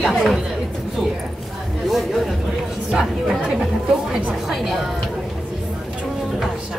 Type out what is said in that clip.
算了，干脆把它都换下来。中央大厦。